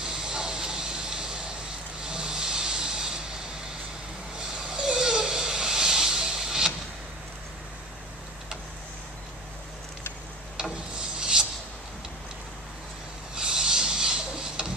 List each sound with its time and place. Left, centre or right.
0.0 s a sound: centre
2.0 s vehicle: centre
4.7 s hiss: centre
10.6 s rub: centre
13.3 s wood: centre